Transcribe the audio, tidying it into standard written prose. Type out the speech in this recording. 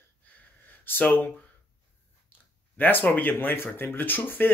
So that's why we get blamed for things. But the truth